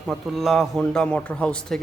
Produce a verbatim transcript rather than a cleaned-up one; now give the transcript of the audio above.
রহমতুল্লাহ Honda motor house থেকে।